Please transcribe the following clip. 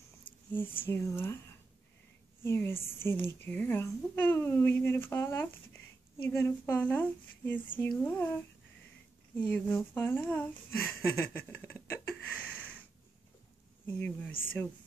Yes, you are. You're a silly girl. Oh, you're gonna fall off. You're gonna fall off. Yes, you are. You're gonna fall off. You are so